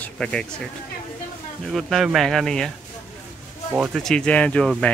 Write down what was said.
रुपये का एक सेट, उतना भी महंगा नहीं है। बहुत सी चीज़ें हैं जो।